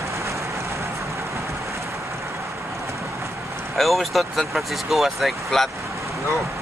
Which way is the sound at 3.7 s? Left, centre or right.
Centre.